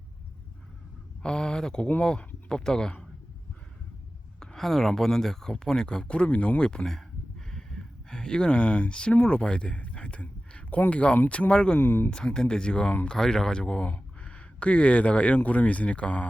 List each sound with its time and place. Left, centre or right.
1.2 s speech: centre
4.4 s speech: centre
11.8 s speech: left
12.1 s speech: centre
13.8 s speech: left